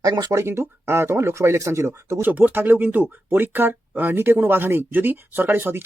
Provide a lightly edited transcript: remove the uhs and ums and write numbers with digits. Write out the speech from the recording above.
এক মাস পরে কিন্তু তোমার লোকসভা ইলেকশন ছিল। তো বুঝছো, ভোট থাকলেও কিন্তু পরীক্ষার নিতে কোনো বাধা নেই যদি সরকারের সদিচ্ছা।